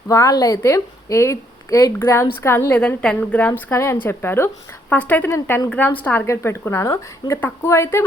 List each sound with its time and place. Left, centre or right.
0.1 s a woman's voice: left
2.7 s a woman's voice: centre
3.7 s a woman's voice: left
5.6 s a woman's voice: left
6.2 s a woman's voice: left